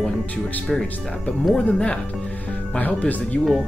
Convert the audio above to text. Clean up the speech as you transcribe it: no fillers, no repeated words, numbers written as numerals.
Going to experience that. But more than that, my hope is that you will